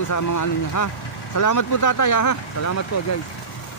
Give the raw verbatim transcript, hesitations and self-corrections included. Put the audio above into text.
Sa mga ano niya, ha. Salamat po tatay, ha. Salamat po guys.